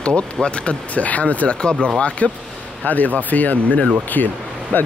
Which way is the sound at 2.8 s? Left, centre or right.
Left.